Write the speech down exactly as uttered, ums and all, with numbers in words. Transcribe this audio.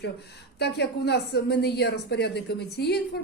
Так як у нас ми не є розпорядниками цієї інформації,